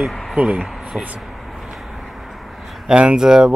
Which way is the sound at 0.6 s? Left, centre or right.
Centre.